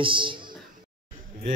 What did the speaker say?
Ve.